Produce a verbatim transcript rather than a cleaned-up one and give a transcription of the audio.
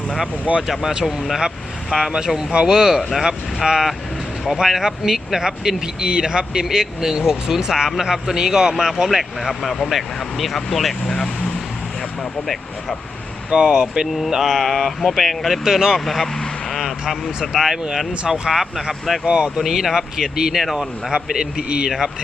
นะครับผมก็จะมาชมนะครับ พามาชม power นะครับอ่าขออภัยนะครับ mix นะครับ N P E นะครับ M X หนึ่งหกศูนย์สาม นะครับ ตัวนี้ก็มาพร้อม rack นะครับ มาพร้อม rack นะครับนี่ครับตัว rack นะครับ นี่ครับมาพร้อม rack นะครับ ก็เป็นอ่าหม้อแปลงอะแดปเตอร์นอกนะครับอ่าทำสไตล์เหมือน Soundcraft นะครับและก็ตัวนี้นะครับเกียรติดีแน่นอนนะครับเป็น N P E นะครับ.